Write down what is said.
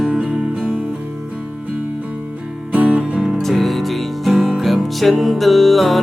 เธอจะอยู่กับฉันตลอด